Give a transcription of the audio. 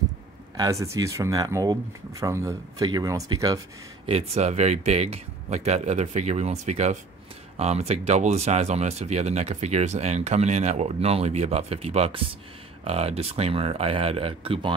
As it's used from that mold, from the figure we won't speak of, it's very big, like that other figure we won't speak of. It's like double the size almost of the other NECA figures, and coming in at what would normally be about 50 bucks. Disclaimer, I had a coupon.